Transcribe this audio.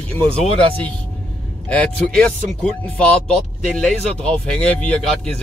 Immer so, dass ich zuerst zum Kunden fahre, dort den Laser drauf hänge, wie ihr gerade gesehen